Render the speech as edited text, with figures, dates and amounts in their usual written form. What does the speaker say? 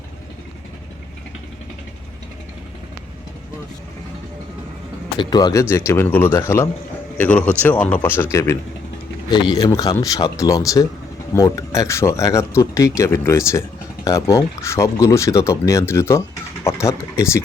একটু আগে যে কেবিনগুলো দেখালাম এগুলো হচ্ছে অন্য পাশের কেবিন। এই এম খান 7 লঞ্চে মোট 171টি কেবিন রয়েছে এবং সবগুলো শীতাতপ নিয়ন্ত্রিত, অর্থাৎ এসি।